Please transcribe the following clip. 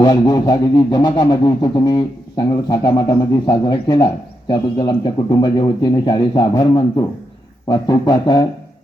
वाढदिवस अगदी धमाकामध्ये इथं तुम्ही चांगलं थाटामाटामध्ये साजरा केला, त्याबद्दल आमच्या कुटुंबाच्या वतीने शाळेचा आभार मानतो. वास्तविक पाहता.